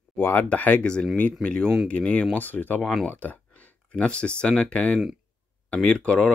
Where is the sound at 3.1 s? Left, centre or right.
Left.